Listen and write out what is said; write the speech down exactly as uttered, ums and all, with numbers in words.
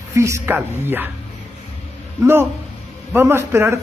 Fiscalía. No, vamos a esperar.